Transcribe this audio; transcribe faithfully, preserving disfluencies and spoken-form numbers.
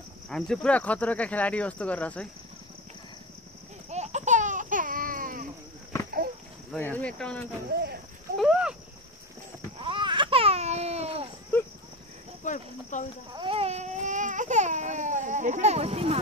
हामी चाहिँ पुरा खतराका खेलाडी जस्तो गरिरहेको छ है। ल यहाँ।